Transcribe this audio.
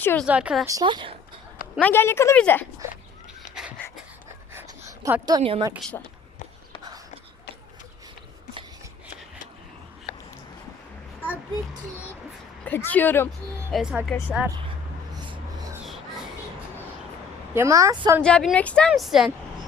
Kaçıyoruz arkadaşlar. Ben gel yakala bize. Parkta oynuyorum arkadaşlar. Kaçıyorum. Evet arkadaşlar. Yaman, salıncağa binmek ister misin?